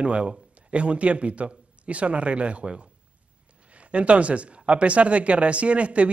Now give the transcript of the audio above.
Nuevo, es un tiempito y son las reglas de juego. Entonces, a pesar de que recién este